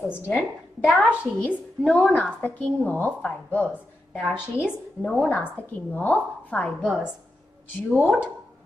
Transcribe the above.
Question, dash is known as the king of fibers. Dash is known as the king of fibers. Jute,